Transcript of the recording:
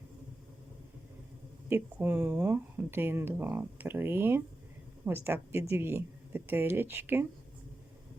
Піко 1, 2, 3. Ось так під дві петелечки.